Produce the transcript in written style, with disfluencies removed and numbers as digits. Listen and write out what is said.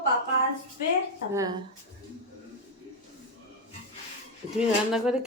পাপা আসবে। হ্যাঁ, তুমি রান্না করে।